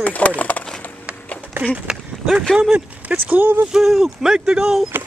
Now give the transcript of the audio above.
Recording. They're coming! It's Cloverfield! Make the goal!